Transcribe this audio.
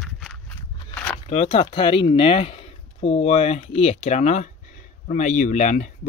Då har jag tagit här inne på ekrarna på de här hjulen.